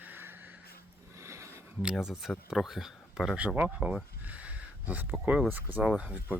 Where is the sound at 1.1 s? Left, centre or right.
Right.